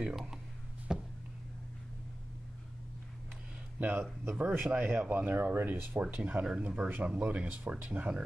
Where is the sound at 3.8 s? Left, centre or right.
Right.